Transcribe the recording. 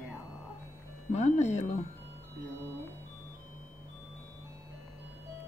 Mana yellow? Blue.